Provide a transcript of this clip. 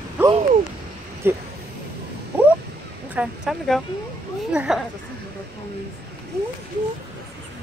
Ooh, okay, time to go.